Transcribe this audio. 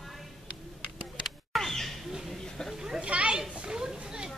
Kein Zutritt!